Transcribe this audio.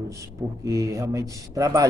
porque realmente trabalhou.